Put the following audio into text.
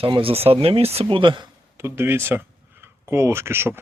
Саме засадне місце буде. Тут дивіться, колушки, щоб